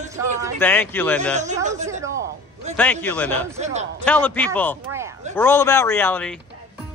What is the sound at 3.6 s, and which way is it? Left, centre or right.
Speech, right.